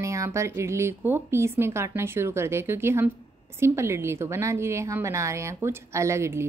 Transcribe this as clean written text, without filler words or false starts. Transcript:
मैंने यहाँ पर इडली को पीस में काटना शुरू कर दिया, क्योंकि हम सिंपल इडली तो बना नहीं रहे, हम बना रहे हैं कुछ अलग इडली।